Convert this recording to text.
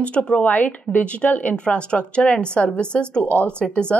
To provide digital infrastructure and services to all citizens.